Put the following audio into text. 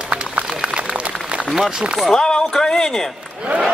Марш УПА! Слава Україні!